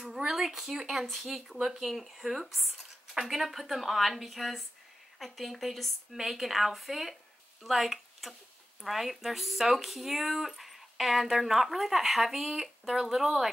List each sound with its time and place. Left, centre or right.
0.3 s speech: centre